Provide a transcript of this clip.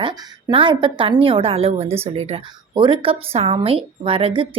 நான் இப்போ தண்ணியோட அளவு வந்து சொல்லிடுறேன். 1 கப் சாமை வரகு.